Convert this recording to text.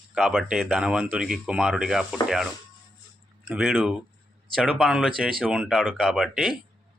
కాబట్టి ధనవంతునికి కుమారుడిగా పుట్టాడు. వీడు చెడు పనులు చేసి ఉంటాడు కాబట్టి.